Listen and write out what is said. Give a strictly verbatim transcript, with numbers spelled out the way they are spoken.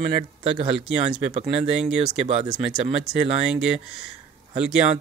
Minute तक हल्की आंच पे पकने देंगे। उसके बाद इसमें चम्मच से हिलाएंगे। हल्की आंच।